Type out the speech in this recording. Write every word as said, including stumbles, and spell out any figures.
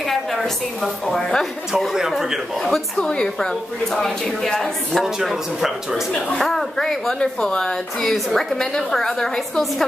I've never seen before. Totally unforgettable. What school are you from? W J P S. World Journalism Preparatory School. Oh, great, wonderful. Uh, do you recommend it for other high schools to come?